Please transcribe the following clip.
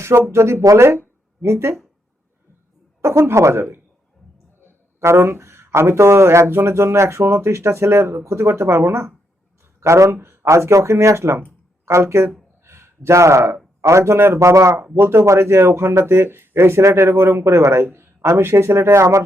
দর্শক যদি বলে নিতে, তখন ভাবা যাবে। কারণ আমি তো একজনের জন্য 129টা ছেলের ক্ষতি করতে পারবো না। কারণ আজকে ওকে নিয়ে আসলাম, কালকে যা আরেকজনের বাবা বলতেও পারে যে ওখানটাতে এই ছেলেটা এরকম এরকম করে বেড়ায়, আমি সেই ছেলেটাই আমার।